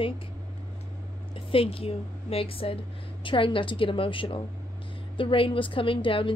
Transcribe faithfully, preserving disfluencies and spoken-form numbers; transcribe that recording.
Think? Thank you, Meg said, trying not to get emotional. The rain was coming down in